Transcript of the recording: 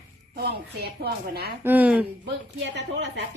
ท้องแสบท้องกว่านะ เบิ่งเคลียร์แต่โทรศัพท์